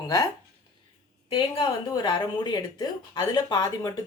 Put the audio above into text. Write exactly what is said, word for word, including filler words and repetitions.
தேங்காய் வந்து ஒரு அரை மூடி எடுத்து அதில் பாதி மட்டும்.